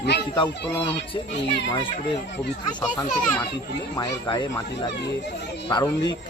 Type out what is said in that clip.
মৃত্তিকা উত্তোলন হচ্ছে। এই মহেশপুরের পবিত্র শ্মশান থেকে মাটি তুলে মায়ের গায়ে মাটি লাগিয়ে প্রারম্ভিক।